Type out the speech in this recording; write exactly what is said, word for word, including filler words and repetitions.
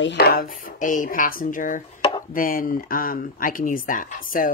Have a passenger, then um, I can use that. So.